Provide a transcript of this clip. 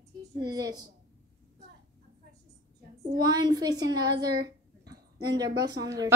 This. One facing the other, and they're both on their.